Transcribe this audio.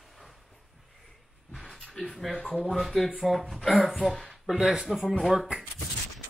Ikke mere cola, det er for belastende for min ryg.